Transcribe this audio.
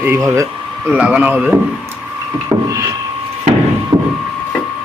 এইভাবে লাগানো হবে।